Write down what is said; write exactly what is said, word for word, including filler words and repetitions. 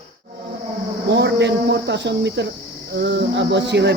More than four thousand meter uh, above sea level.